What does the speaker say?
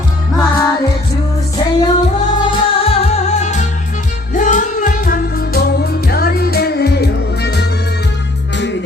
말해주세요. 눈물만큼 고운 별이 될래요.